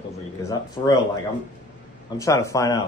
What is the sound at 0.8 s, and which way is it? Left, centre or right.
Speech, centre.